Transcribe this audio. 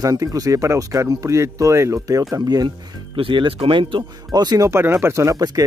Inclusive para buscar un proyecto de loteo también, inclusive les comento, o si no para una persona pues que